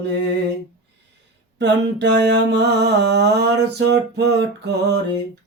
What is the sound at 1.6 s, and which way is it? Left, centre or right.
Mantra, right.